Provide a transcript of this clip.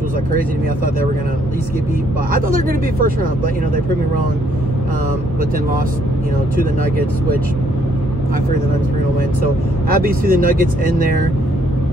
Was like crazy to me. I thought they were going to at least get beat, but I thought they were going to be first round, but you know, they proved me wrong. But then lost, you know, to the Nuggets, which I figured the Nuggets were going to win. So obviously the Nuggets in there.